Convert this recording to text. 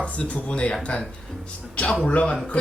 박스 부분에 약간 쫙 올라가는 그런.